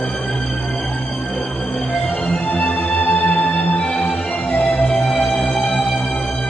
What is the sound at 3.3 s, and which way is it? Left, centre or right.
Music, left.